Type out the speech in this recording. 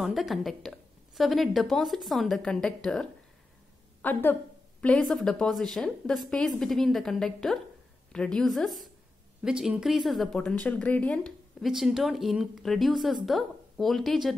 On the conductor. So when it deposits on the conductor, at the place of deposition, the space between the conductor reduces, which increases the potential gradient, which in turn reduces the voltage at